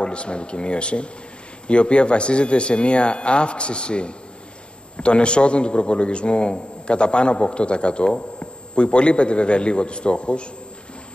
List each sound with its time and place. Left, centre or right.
0.0 s a man's voice: left